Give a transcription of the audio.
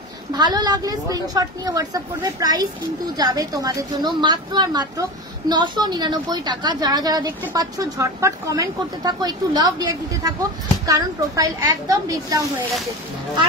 ভালো লাগলে স্ক্রিনশট নিয়ে হোয়াটসঅ্যাপ করবে। প্রাইস কিন্তু যাবে তোমাদের জন্য মাত্র আর মাত্র 999 টাকা। যারা যারা দেখতে পাচ্ছ, ঝটপট কমেন্ট করতে থাকো, একটু লাভ রিয়াক্ট দিতে থাকো, কারণ প্রোফাইল একদম রিচ ডাউন হয়ে গেছে। আর